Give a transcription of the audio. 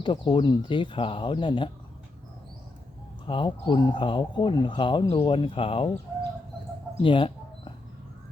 ธคุณสีขาวนั่นนะ ขาวขุ่นขาวข้นขาวนวลขาว เนี่ย